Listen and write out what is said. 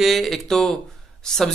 एक तो सब्जी।